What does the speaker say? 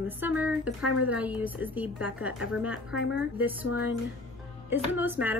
The summer, the primer that I use is the Becca Evermatte Primer. This one is the most matte.